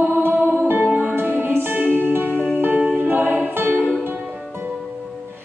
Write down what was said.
Not to be seen right through.